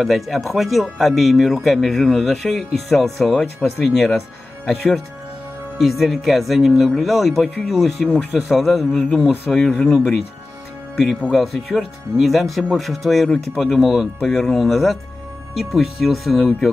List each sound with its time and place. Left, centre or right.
0.0 s speech: centre
8.9 s speech: centre
11.3 s speech: centre